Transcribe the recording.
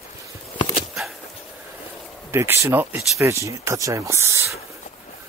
歴史の1ページに立ち会います。